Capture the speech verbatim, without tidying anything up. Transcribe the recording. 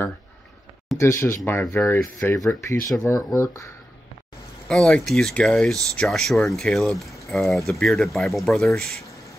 This is my very favorite piece of artwork. I like these guys, Joshua and Caleb, uh, the Bearded Bible Brothers.